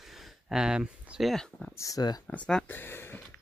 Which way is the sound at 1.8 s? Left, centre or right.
Left.